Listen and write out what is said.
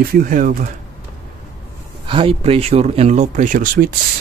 If you have high pressure and low pressure switch.